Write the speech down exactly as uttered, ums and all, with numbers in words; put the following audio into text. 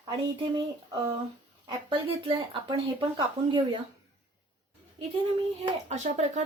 आणि इथे मी ॲपल घेतलंय, आपण हे पण कापून घेऊया. इथे ना मी हे अशा प्रकार.